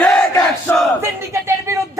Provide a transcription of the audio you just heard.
সিন্ডিকেটের বিরুদ্ধে।